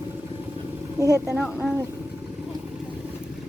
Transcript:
อย่าเฮ็ดแต่น้องนะเฮ้ย